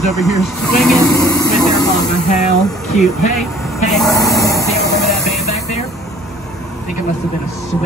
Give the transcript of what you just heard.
Over here swinging with their mama. How cute. Hey, hey, see over that van back there? I think it must have been a swing.